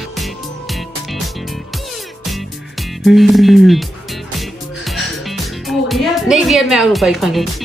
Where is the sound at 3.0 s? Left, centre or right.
Centre.